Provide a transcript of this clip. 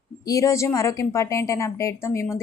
ఈరోజు మరొక ఇంపార్టెంట్ అయిన అప్డేట్తో మీ ముందు.